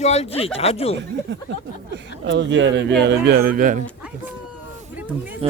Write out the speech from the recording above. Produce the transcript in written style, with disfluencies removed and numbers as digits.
알지? 자주. 아, 미안해, 미안해, 미안해, 미안해. 우리 동네.